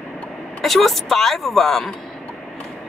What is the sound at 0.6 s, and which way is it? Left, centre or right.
Speech, centre.